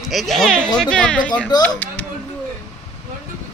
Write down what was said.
এই যে। ঘন্ট ঘন্ট ঘন্ট ঘন্ট।